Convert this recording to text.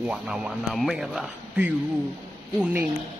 Warna-warna merah, biru, kuning.